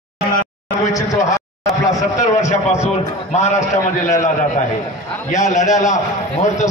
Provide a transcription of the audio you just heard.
इच्छितो, हा आपला 70 वर्षापासून महाराष्ट्रामध्ये लढला जात आहे. या लढ्याला मुहूर्त.